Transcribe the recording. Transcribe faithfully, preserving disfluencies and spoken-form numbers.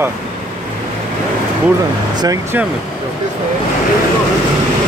Buradan. Sen gidecek misin?